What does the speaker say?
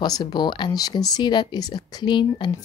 Possible. And as you can see, that is a clean and